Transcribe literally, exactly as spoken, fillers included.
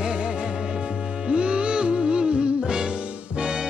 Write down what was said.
Mm.